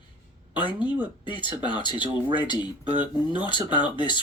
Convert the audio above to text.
I knew a bit about it already, but not about this.